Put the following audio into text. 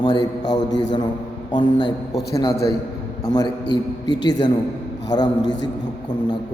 আমার এই পাও দিয়ে যেন অন্যায় পথে না যাই, আমার এই পেটে যেন হারাম রিজিক ভক্ষণ না।